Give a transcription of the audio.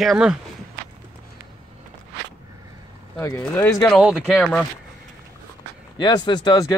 Camera. Okay, so he's gonna hold the camera. Yes, this does get